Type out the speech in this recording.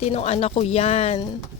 Ng anak ko yan.